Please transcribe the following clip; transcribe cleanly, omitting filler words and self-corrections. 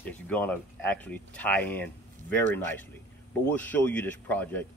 It's gonna actually tie in very nicely. But we'll show you this project.